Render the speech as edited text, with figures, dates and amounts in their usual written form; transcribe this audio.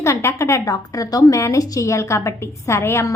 ఎందుకంటే అక్కడ డాక్టర్తో మేనేజ్ చేయాలి కాబట్టి. సరే అమ్మ.